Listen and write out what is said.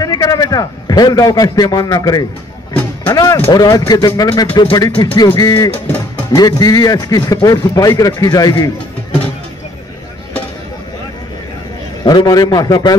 नहीं करा बेटा, फूल दाव का इस्तेमाल ना करे। हेलो। और आज के दंगल में जो बड़ी कुश्ती होगी, ये TVS की स्पोर्ट्स बाइक रखी जाएगी। और हमारे मासा पहल।